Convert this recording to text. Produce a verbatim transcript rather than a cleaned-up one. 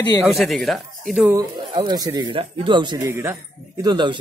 ಔಷಧಿ ಗಿಡ, ಇದು ಔಷಧಿ ಗಿಡ, ಇದು ಔಷಧಿ ಗಿಡ, ಇದೊಂದು ಔಷಧಿ.